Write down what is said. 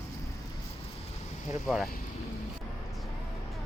เฮ็ดบ่ล่ะ